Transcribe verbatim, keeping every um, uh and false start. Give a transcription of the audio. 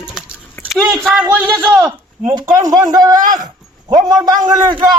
কি স্যার বলতেছো? মুখখন বন্ধ রাখ, কোমর বাঙালি।